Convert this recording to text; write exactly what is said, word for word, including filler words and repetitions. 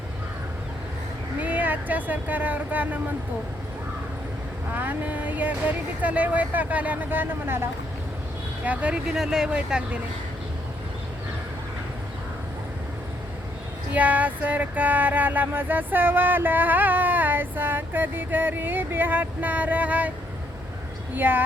मी आजच्या सरकारावर गाणं म्हणतो आणि या गरिबीचा लय वैताग आल्यानं गाणं म्हणाला. या गरिबीनं लय वैताग दिले. या सरकाराला माझा सवाल हाय, सांग कधी गरिबी हटणार हाय? या.